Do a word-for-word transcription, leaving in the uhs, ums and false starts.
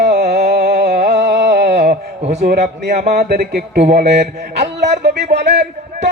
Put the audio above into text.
হুজুর, আপনি আমাদেরকে একটু বলেন। আল্লাহর নবী বলেন।